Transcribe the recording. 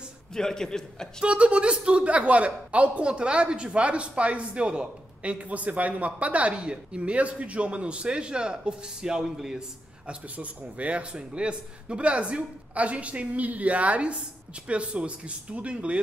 Pior que é verdade. Todo mundo estuda. Agora, ao contrário de vários países da Europa, em que você vai numa padaria e mesmo que o idioma não seja oficial inglês, as pessoas conversam em inglês, no Brasil a gente tem milhares de pessoas que estudam inglês.